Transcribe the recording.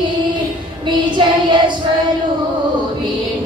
విజయ స్వరూపిణి.